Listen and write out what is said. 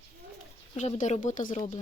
Вже буде робота зроблена.